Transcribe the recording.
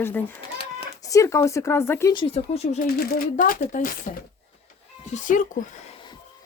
Тиждень. Сірка ось якраз закінчується, хочу вже її довіддати, та й все. Цю сірку.